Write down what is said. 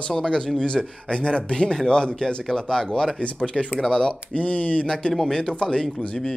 Da Magazine Luiza ainda era bem melhor do que essa que ela tá agora. Esse podcast foi gravado, ó, e naquele momento eu falei, inclusive,